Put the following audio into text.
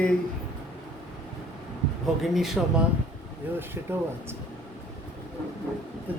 ভগিনী সমা, সেটাও আছে।